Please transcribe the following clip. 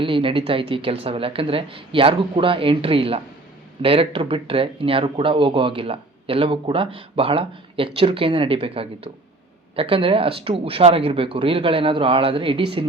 ನಡೀತಾ ಐತಿ ಈ ಕೆಲಸವೆಲ್ಲ. ಯಾಕಂದರೆ ಯಾರಿಗೂ ಕೂಡ ಎಂಟ್ರಿ ಇಲ್ಲ, ಡೈರೆಕ್ಟ್ರ್ ಬಿಟ್ಟರೆ ಇನ್ಯಾರೂ ಕೂಡ ಹೋಗೋ ಹಾಗಿಲ್ಲ. ಎಲ್ಲವೂ ಕೂಡ ಬಹಳ ಎಚ್ಚರಿಕೆಯಿಂದ ನಡಿಬೇಕಾಗಿತ್ತು. ಯಾಕಂದರೆ ಅಷ್ಟು ಹುಷಾರಾಗಿರಬೇಕು. ರೀಲ್ಗಳೇನಾದರೂ ಹಾಳಾದರೆ ಇಡೀ ಸಿನಿಮಾ.